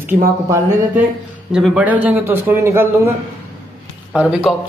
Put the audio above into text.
इसकी माँ को पालने देते हैं, जब ये बड़े हो जाएंगे तो उसको भी निकाल दूंगा। और अभी कॉक।